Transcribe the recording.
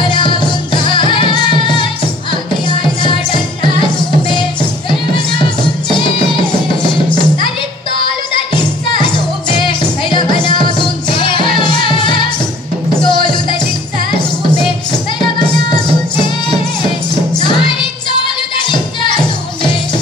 ആദിയായി നടന്നതുമേ ഭൈരവനാകുന്നേ. നരിത്തോലു ധരിച്ചതുമേ ഭൈരവനാകുന്നേ. തോലു ധരിച്ചതുമേ ഭൈരവനാകുന്നേ. നാരിത്തോലു ധരിച്ചതുമേ.